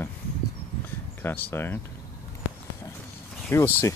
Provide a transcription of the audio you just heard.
Cast iron. We will see.